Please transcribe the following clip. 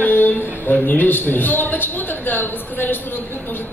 Он не вечный. Ну а почему тогда вы сказали, что ноутбук может